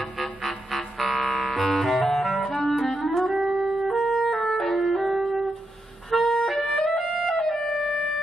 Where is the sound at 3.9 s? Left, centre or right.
Centre.